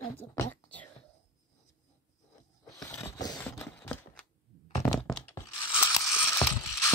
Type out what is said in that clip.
At the back.